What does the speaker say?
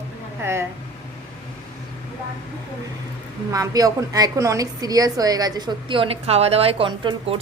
হ্যাঁ, মাম্পি এখন এখন অনেক সিরিয়াস হয়ে গেছে সত্যি, অনেক খাওয়া দাওয়ায় কন্ট্রোল।